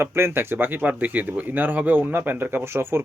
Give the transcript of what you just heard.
Plane থাকছে, বাকি part দেখিয়ে দিব। ইনার হবে ওড়না, প্যান্টের কাপড় সহ 4।